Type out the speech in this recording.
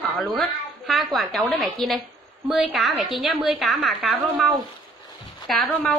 Có luôn á. Hai quả cháu đấy mấy chị này. 10 cá mấy chị nhá, 10 cá mà cá rô mau. Cá rô mau.